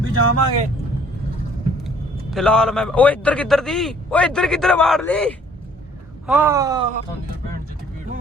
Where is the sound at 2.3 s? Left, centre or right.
Centre.